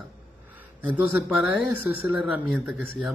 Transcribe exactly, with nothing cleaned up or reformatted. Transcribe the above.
Entonces, para eso esa es la herramienta que se llama.